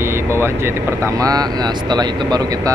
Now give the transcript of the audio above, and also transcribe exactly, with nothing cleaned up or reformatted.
Bawah J T pertama. Nah, setelah itu baru kita